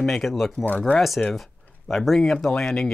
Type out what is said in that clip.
Make it look more aggressive by bringing up the landing.